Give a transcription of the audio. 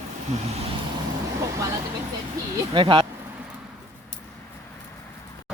6 วันเราจะเป็นเศรษฐี แม่ค้า